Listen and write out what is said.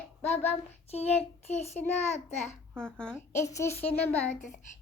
Babam çiçeğini aldı. Hı hı. Eşisine verdi.